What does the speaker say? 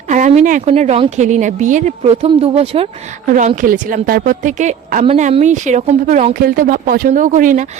আর আমি না এখন আর রং খেলি না। বিয়ের প্রথম 2 বছর রং খেলেছিলাম, তারপর থেকে মানে আমি সেরকমভাবে রং খেলতে পছন্দও করি না।